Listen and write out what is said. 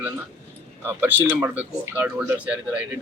ಪರಿಶೀಲನೆ ಮಾಡಬೇಕು. Card holders ಯಾರಿದ್ದಾರೆ.